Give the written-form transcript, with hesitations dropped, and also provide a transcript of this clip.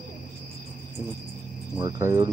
Where coyote.